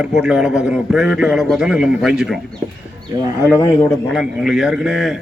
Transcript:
ஏர்போர்ட்டில் வேலை பார்க்குறோம், ப்ரைவேட்டில் வேலை பார்த்தாலும் நம்ம பயஞ்சிட்டோம். அதில் தான் இதோட பலன். உங்களுக்கு ஏற்கனவே.